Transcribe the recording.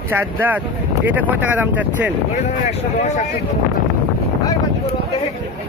চার দাঁত। এটা কয় টাকা দাম চাচ্ছেন? 110, 115।